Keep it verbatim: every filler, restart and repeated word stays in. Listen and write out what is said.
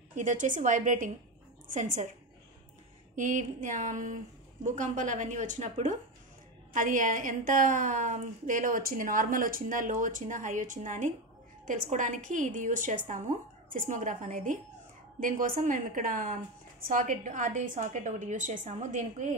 ఇది వచ్చేసి vibrating sensor. ఈ భూకంపాలు అవన్నీ వచ్చినప్పుడు అది ఎంత వేలో వచ్చింది, నార్మల్ వచ్చిందా, లో వచ్చిందా, హై వచ్చిందా అని తెలుసుకోవడానికి ఇది యూస్ చేస్తాము సిస్మోగ్రాఫ్ అనేది. దీనికోసం మేము ఇక్కడ socket, RD socket ఒకటి యూస్ చేసాము. దీనికి.